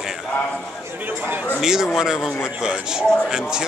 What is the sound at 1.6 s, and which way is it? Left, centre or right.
A man's voice, centre.